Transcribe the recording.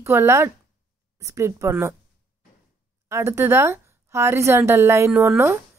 ஈக்குவலாக ஸ்ப்ளிட் பண்ணோம். அடுத்ததாக ஹாரிசான்டல் லைன் ஒன்றும்.